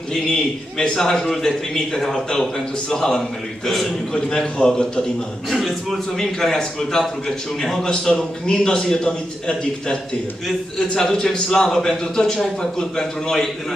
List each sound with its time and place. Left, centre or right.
0.9 s a man's voice: centre
4.1 s a man's voice: left
5.5 s a man's voice: centre
7.8 s a man's voice: centre
11.0 s a man's voice: centre